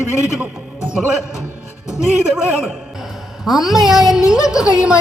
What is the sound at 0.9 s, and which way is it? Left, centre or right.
A man's voice, centre.